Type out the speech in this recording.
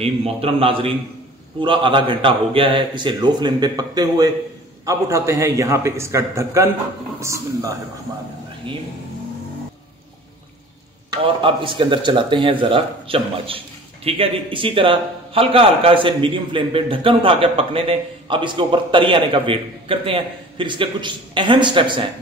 मोहतरम नाजरीन, पूरा आधा घंटा हो गया है इसे लो फ्लेम पे पकते हुए। अब उठाते हैं यहाँ पे इसका ढक्कन, बिस्मिल्लाहिर्रहमानिर्रहीम, और अब इसके अंदर चलाते हैं जरा चम्मच। ठीक है जी, इसी तरह हल्का हल्का इसे मीडियम फ्लेम पे ढक्कन उठा के पकने दें। अब इसके ऊपर तरी आने का वेट करते हैं। फिर इसके कुछ अहम स्टेप्स हैं।